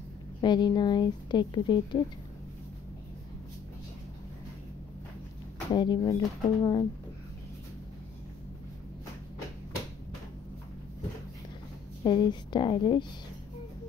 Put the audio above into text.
Very nice decorated. Very wonderful one. Very stylish.